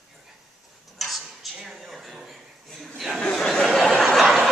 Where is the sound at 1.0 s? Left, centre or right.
Centre.